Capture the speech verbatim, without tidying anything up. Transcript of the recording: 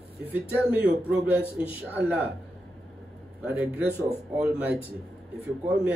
If you tell me your problems, inshallah, by the grace of Almighty, if you call me.